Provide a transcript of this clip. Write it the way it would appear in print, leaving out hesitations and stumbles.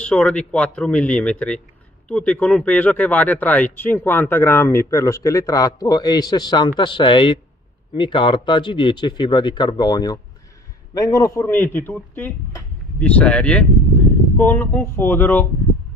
Spessore di 4 mm, tutti con un peso che varia tra i 50 grammi per lo scheletrato e i 66 micarta G10 fibra di carbonio. Vengono forniti tutti di serie con un fodero.